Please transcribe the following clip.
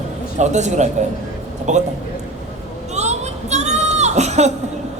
자, 어떤 식으로 할까요? 자, 먹었다. 너무 쩔어!